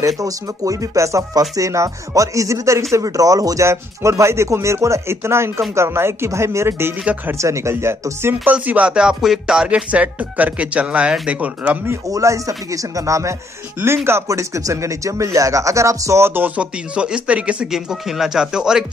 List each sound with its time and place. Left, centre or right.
0.0 s speech: right
8.5 s speech: centre
12.1 s speech: right
13.7 s speech: right; by 18.9 s centre